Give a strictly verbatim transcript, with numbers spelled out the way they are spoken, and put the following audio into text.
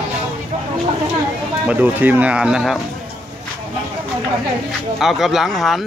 มาดูทีมงานนะครับ เอากับหลังหัน